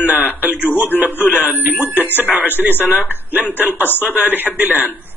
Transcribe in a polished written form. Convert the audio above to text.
الجهود المبذولة لمدة 27 سنة لم تلقى الصدى لحد الآن.